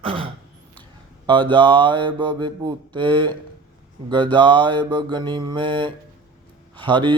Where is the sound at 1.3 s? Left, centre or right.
Right.